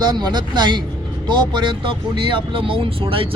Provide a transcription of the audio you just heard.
म्हणत नाही तोपर्यंत कोणीही आपलं मौन सोडायचं.